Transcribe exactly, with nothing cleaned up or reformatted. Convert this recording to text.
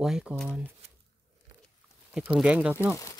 ไว้ก่อน เห็ดเผิ่งแดงอีกแล้วพี่น้อง